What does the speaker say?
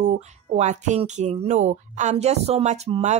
were thinking. No, I'm just so much.